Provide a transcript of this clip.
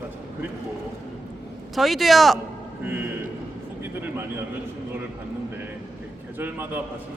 참 그립고 저희도요. 그 후기들을 많이 남겨주신 거를 봤는데 계절마다.